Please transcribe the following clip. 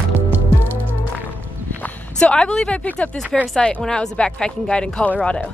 So I believe I picked up this parasite when I was a backpacking guide in Colorado.